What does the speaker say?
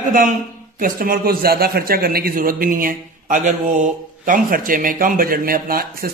कदम customer को ज़्यादा खर्चा करने की ज़रूरत भी नहीं है। अगर वो कम खर्चे में, कम बजट में अपना।